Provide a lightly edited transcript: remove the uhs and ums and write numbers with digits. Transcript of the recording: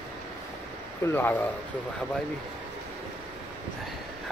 كله عرب. شوفوا حبايبي.